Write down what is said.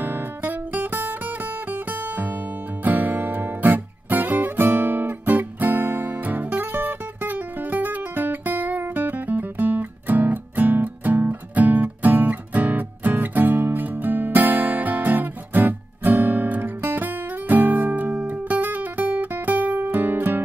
(no speech)